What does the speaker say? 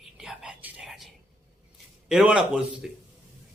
India match জিতে গেছে, এরকম একটা পরিস্থিতি।